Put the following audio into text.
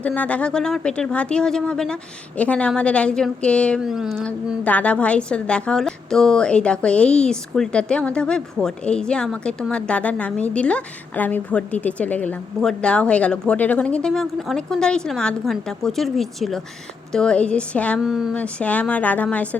না দেখা করলে আমার পেটের ভাতই হজম হবে না। এখানে আমাদের একজনকে দাদা ভাইয়ের সাথে দেখা হলো। তো এই দেখো, এই স্কুলটাতে আমাদের হবে ভোট। এই যে আমাকে তোমার দাদা নামিয়ে দিল আর আমি ভোট দিতে চলে গেলাম। ভোট দেওয়া হয়ে গেল। ভোটের ওখানে কিন্তু আমি অনেকক্ষণ দাঁড়িয়েছিলাম, আধ ঘন্টা, প্রচুর ভিড় ছিল। তো এই যে শ্যাম আর রাধা মায়ের সাথে।